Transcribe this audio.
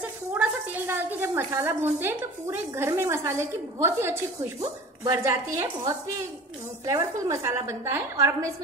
थोड़ा सा तेल डाल के जब मसाला भूनते हैं तो पूरे घर में मसाले की बहुत ही अच्छी खुशबू बढ़ जाती है, बहुत ही फ्लेवरफुल मसाला बनता है। और अब मैं इसमें